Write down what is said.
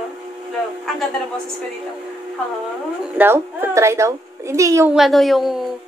Hello. Ang ganda ng boses ko dito. Hello? Daw? Try daw? Hindi yung ano, yung.